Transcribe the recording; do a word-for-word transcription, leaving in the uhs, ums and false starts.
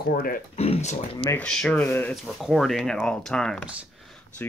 Record it so I can make sure that it's recording at all times. So you